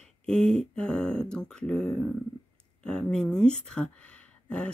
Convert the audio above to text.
Et donc le ministre.